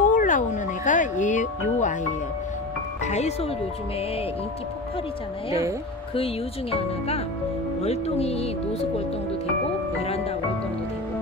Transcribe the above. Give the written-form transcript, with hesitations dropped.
올라오는 애가 요 아이예요. 바이솔 요즘에 인기 폭발이잖아요. 네. 그 이유 중에 하나가 월동이 노숙 월동도 되고 베란다 월동도 되고.